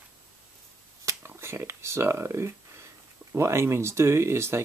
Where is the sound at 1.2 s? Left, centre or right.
Right.